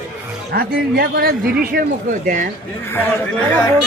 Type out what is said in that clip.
হাতে ইয়ে করে জিনিসের মুখে দেন।